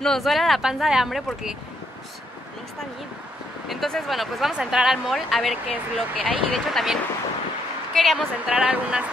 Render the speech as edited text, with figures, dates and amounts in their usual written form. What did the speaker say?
Nos duele la panza de hambre porque no está bien. Entonces, bueno, pues vamos a entrar al mall a ver qué es lo que hay. Y de hecho también queríamos entrar a algunas